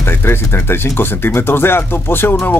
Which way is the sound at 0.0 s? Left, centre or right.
Left.